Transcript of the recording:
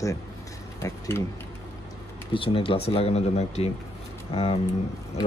একটি পিছনে গ্লাসে লাগানোর জন্য একটি।